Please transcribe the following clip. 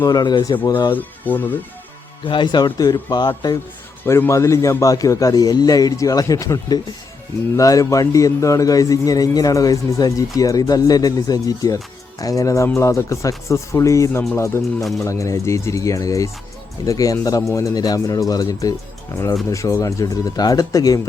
പോലാണ് ഗൈസ് ഞാൻ പോകുന്നത് ഗായ്സ്. അവിടുത്തെ ഒരു പാട്ടയും ഒരു മതിലും ഞാൻ ബാക്കി വെക്കാതെ എല്ലാം ഇടിച്ച് കളഞ്ഞിട്ടുണ്ട്. എന്നാലും വണ്ടി എന്താണ് ഗൈസ് ഇങ്ങനെയാണ് ഗൈസ് നിസാൻ GTR. ഇതല്ല എന്റെ നിസാൻ GTR. അങ്ങനെ നമ്മളതൊക്കെ സക്സസ്ഫുള്ളി നമ്മളങ്ങനെ ജയിച്ചിരിക്കുകയാണ് ഗൈസ്. ഇതൊക്കെ എന്താ മോനെന്ന് രാമനോട് പറഞ്ഞിട്ട് നമ്മളവിടുന്ന് ഷോ കാണിച്ചുകൊണ്ടിരുന്നിട്ട് അടുത്ത ഗെയിം.